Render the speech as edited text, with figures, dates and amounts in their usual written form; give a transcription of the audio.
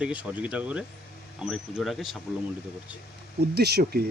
থেকে সহযোগিতা করে আমরা এই পুজোটাকে সাফল্যমণ্ডিত করছি। উদ্দেশ্য কি?